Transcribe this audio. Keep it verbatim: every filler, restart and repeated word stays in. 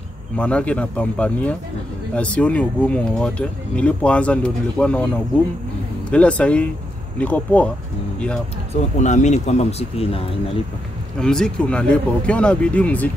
Maanake napambania, mm sioni ugumu wowote. Nilipoanza ndio nilikuwa naona ugumu, ila sahii niko poa. Yeah. So unaamini kwamba muziki ina, inalipa? Mziki unalipa ukiwa na bidii, mziki.